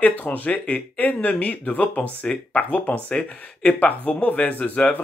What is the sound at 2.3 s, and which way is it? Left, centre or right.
Speech, left.